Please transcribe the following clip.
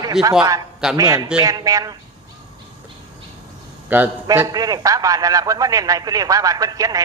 วิเคราะห์การเมืองติ แม่นแม่น ก็ แม่น คือเลขฝาบาทนั่นล่ะ เพิ่นมาเน้นให้เป็นเลขฝาบาท เพิ่นเขียนให้